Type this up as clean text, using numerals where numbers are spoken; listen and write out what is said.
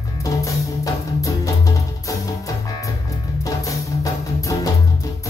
(no speech)